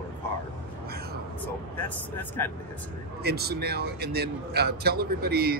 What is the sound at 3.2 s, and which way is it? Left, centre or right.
A man's voice, right.